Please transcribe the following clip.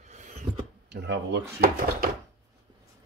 And have a look see.